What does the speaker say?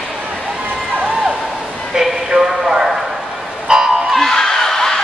Take your mark.